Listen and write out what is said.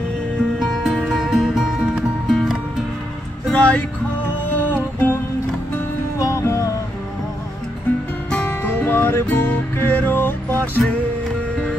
রাইখো বন্ধু আমার তোমার বুকেরও পাশে।